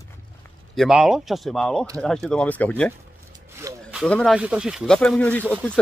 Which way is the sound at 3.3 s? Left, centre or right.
Centre.